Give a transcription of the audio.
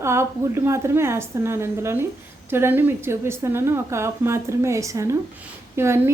Half గుడ్డు మాత్రమే వేస్తున్నాను ఇందులోని. చూడండి, మీకు చూపిస్తున్నాను, ఒక హాఫ్ మాత్రమే వేసాను. ఇవన్నీ.